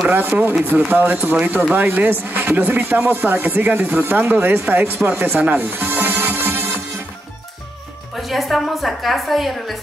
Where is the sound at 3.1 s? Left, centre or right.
Right.